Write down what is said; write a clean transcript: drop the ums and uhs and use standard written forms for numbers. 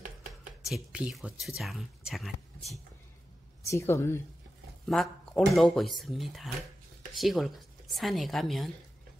제피 고추장 장아찌 지금 막 올라오고 있습니다. 시골 산에 가면.